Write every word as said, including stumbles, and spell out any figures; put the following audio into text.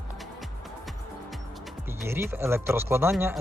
Підігрів, електроскладання.